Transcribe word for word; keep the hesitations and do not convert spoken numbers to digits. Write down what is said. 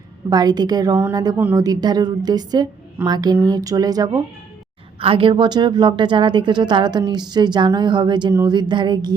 বাড়ি থেকে রওনা দেবো নদীর ধারের উদ্দেশ্যে, মাকে নিয়ে চলে যাব। আগের বছরের ভ্লগটা যারা দেখেছো তারা তো নিশ্চয়ই জানোই হবে যে নদীর ধারে গিয়ে।